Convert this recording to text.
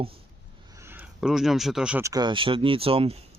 Różnią się troszeczkę średnicą.